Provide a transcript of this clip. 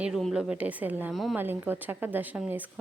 రూమ్లో పెట్టేసి వెళ్ళాము. మళ్ళీ ఇంకొచ్చాక దర్శనం చేసుకొని.